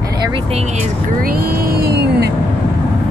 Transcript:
And everything is green.